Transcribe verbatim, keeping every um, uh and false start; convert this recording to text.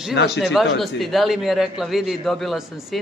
Naši Životne važnosti, da li mi je rekla, vidi, dobila sam sina.